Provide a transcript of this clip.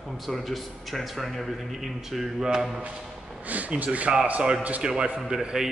I'm sort of just transferring everything into the car, so I just get away from a bit of heat.